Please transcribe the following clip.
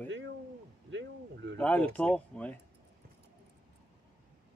Léon, Léon, le Ah, le pont, ouais.